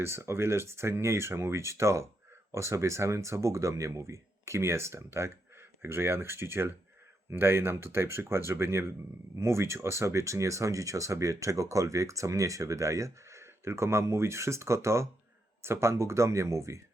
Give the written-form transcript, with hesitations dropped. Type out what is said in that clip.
Jest o wiele cenniejsze mówić to o sobie samym, co Bóg do mnie mówi, kim jestem, tak? Także Jan Chrzciciel daje nam tutaj przykład, żeby nie mówić o sobie, czy nie sądzić o sobie czegokolwiek, co mnie się wydaje, tylko mam mówić wszystko to, co Pan Bóg do mnie mówi.